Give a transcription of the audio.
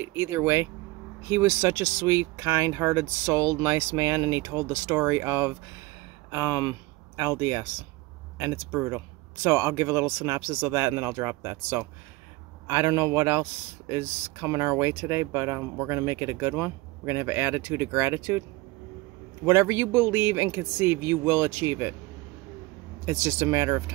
Either way, he was such a sweet, kind-hearted, soul, nice man, and he told the story of LDS, and it's brutal. So I'll give a little synopsis of that, and then I'll drop that. So I don't know what else is coming our way today, but we're going to make it a good one. We're going to have an attitude of gratitude. Whatever you believe and conceive, you will achieve it. It's just a matter of time.